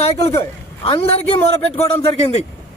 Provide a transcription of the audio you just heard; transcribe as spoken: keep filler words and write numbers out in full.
నాయకులకు అందరికీ మొరపెట్టుకోవడం జరిగింది.